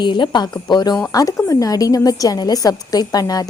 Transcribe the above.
பார்க்க போகிறோம். அதுக்கு முன்னாடி நம்ம சேனலை சப்ஸ்கிரைப் பண்ணாத